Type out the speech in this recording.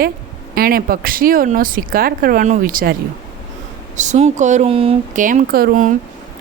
એણે પક્ષીઓનો શિકાર કરવાનું વિચાર્યું. શું કરું, કેમ કરું?